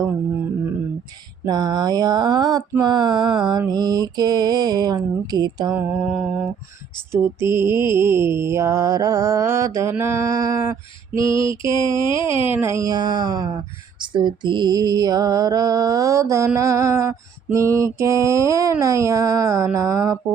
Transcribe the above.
నాయాత్మ నీకే అంకితం. స్తుతి ఆరాధన నీకేనయ్యా, స్తుతి ఆరాధన నీకేనయ్యా. నా.